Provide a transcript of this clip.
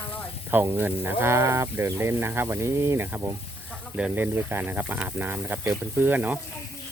ทองเงินนะครับ เดินเล่นนะครับ วันนี้นะครับผม เดินเล่นด้วยกันนะครับมาอาบน้ำนะครับ เจอเพื่อนๆเนาะ